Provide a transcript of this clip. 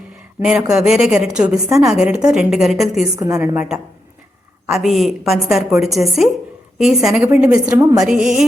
నేను ఒక వేరే గరిటె చూపిస్తాను. ఆ గరిటెతో 2 గరిటెలు తీసుకున్నాను అనమాట. అవి పంచదార పొడి చేసి ఈ శనగపిండి మిశ్రమం మరీ